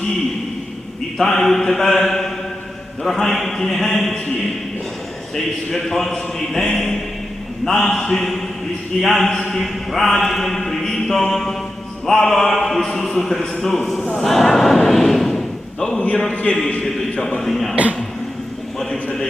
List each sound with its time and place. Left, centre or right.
1.2 s mantra: centre
14.8 s thump: centre
16.3 s a man's voice: left
16.8 s mantra: centre